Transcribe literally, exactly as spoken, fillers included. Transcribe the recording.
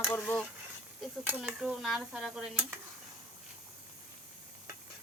করব। কিছুক্ষণ একটু নাড়াচাড়া করে নিই।